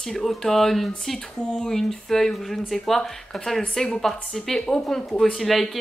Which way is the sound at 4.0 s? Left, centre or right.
Centre.